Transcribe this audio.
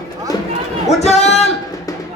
उचल.